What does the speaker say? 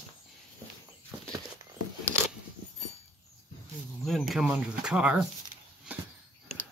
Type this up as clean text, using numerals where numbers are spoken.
We will then come under the car.